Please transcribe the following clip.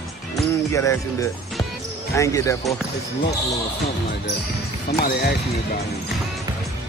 You gotta ask him that. I ain't get that far. It's Lucklow or something like that. Somebody asked me about him.